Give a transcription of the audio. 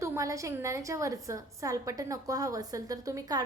तुम्हाला शेंगदाण्याच्या वरचं सालपट नको हवं असेल तर तुम्ही काढून.